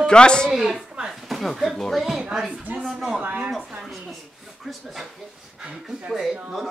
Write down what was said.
Gus! Come on. Oh, good Lord. Play, buddy. No, no, no, no, no. Christmas, no, Christmas, okay? You can play. No, no.